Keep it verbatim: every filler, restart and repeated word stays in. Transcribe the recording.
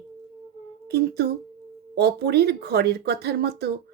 কিন্তু অপরের ঘরের কথার মতো।